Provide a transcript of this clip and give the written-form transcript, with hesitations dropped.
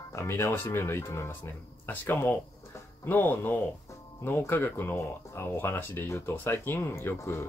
見直してみるのいいと思いますね。しかも、脳科学のお話で言うと、最近よく